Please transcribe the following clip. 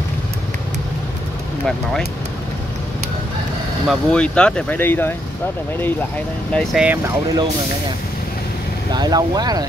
Mệt mỏi. Nhưng mà vui, Tết thì phải đi thôi, Tết thì phải đi lại thôi. Đây xe em đậu đi luôn rồi cả nhà. Đợi lâu quá rồi.